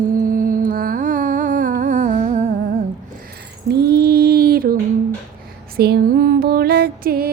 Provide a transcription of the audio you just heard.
நீரும் செம்புளச்சே.